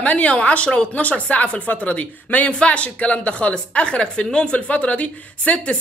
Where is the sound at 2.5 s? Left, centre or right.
Left.